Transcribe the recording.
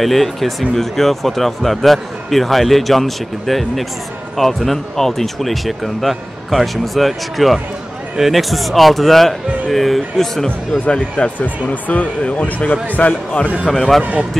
Hayli kesin gözüküyor. Fotoğraflarda bir hayli canlı şekilde Nexus 6'nın 6 inç Full HD ekranında karşımıza çıkıyor. Nexus 6'da üst sınıf özellikler söz konusu. 13 megapiksel arka kamera var. Optik.